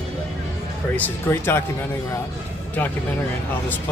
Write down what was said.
Crazy. Great documentary on how this